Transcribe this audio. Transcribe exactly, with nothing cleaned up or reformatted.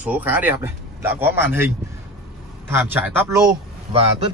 Số khá đẹp này, đã có màn hình, thảm trải táp lô và tất.